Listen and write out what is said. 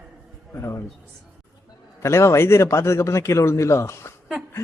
பரவாயில்ல தலைவா, வைத்தியரை பார்த்ததுக்கப்புறம் தான் கீழே விழுந்தீங்களோ?